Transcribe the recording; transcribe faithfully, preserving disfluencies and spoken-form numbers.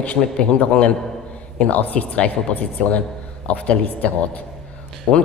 Menschen mit Behinderungen in aussichtsreichen Positionen auf der Liste hat. Und